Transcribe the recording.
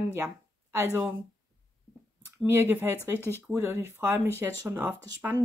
Ja, also mir gefällt es richtig gut und ich freue mich jetzt schon auf das Spannende.